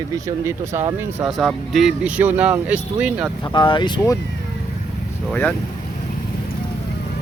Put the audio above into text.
Division dito sa amin, sa subdivision ng Eastwind at saka Eastwood. So ayan.